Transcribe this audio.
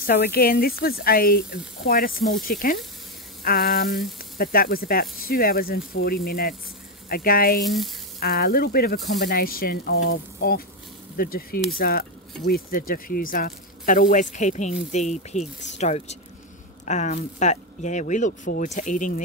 So again, this was quite a small chicken, but that was about 2 hours and 40 minutes. Again, a little bit of a combination of off the diffuser with the diffuser, but always keeping the pig stoked. But yeah, we look forward to eating this.